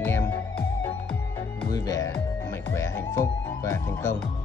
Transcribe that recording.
Anh em vui vẻ, mạnh khỏe, hạnh phúc và thành công.